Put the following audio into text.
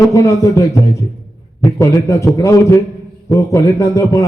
લોકોના અંદર ડ્રગ જાય છે. જે કોલેજના છોકરાઓ છે, તો કોલેજના અંદર પણ.